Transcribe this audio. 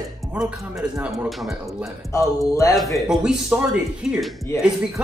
Mortal Kombat is now at Mortal Kombat 11. 11. But we started here. Yeah. It's because